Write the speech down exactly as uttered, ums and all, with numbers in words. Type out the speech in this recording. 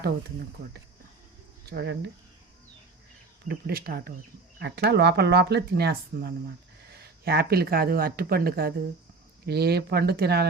అవుతుంది ఇంకోటి చూడండి, ఇప్పుడు ఇప్పుడే స్టార్ట్ అవుతుంది. అట్లా లోపల లోపలే తినేస్తుంది అన్నమాట. యాపిల్ కాదు, అరటిపండు కాదు, ఏ పండు తినాలి.